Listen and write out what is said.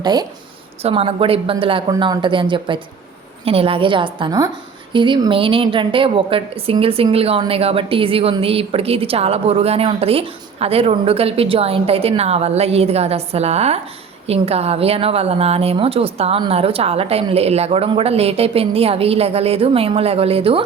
ఉంటాయి. సో మనకు కూడా ఇబ్బంది లేకుండా ఉంటుంది అని చెప్పి నేను ఇలాగే చేస్తాను. ఇది మెయిన్ ఏంటంటే ఒక సింగిల్ సింగిల్గా ఉన్నాయి కాబట్టి ఈజీగా ఉంది. ఇప్పటికీ ఇది చాలా బరువుగానే ఉంటుంది. అదే రెండు కలిపి జాయింట్ అయితే నా వల్ల ఏది కాదు అస్సలు. ఇంకా అవి అనో వాళ్ళ నానేమో చూస్తూ ఉన్నారు. చాలా టైం లెగవడం కూడా లేట్ అయిపోయింది. అవి లెగలేదు, మేము లెగలేదు.